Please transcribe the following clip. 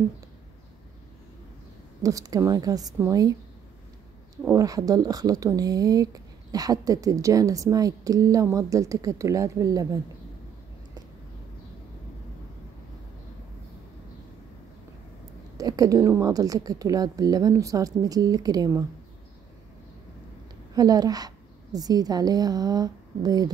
ضفت كمان كاسة مي، وراح أضل اخلطهم هيك لحتى تتجانس معي كلها وما تضل تكتلات باللبن. تأكدوا انه ما ضل تكتلات باللبن وصارت مثل الكريمة. هلا راح زيد عليها بيضة.